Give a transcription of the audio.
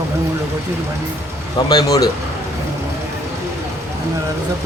93లోకి వచ్చింది బండి. 93. నిన్న రథసప్తమి.